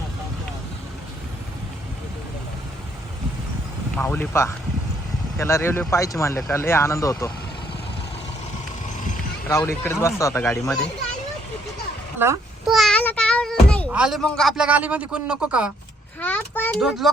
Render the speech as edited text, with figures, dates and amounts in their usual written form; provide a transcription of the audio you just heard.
माऊली पा, त्याला रेल्वे पाहायची म्हणले का लय आनंद होतो. राहुल इकडेच बसला होता गाडीमध्ये. तू आला का आवडलं नाही? आले मग आपल्या गाडीमध्ये कोणी नको का? हा, पण दोन.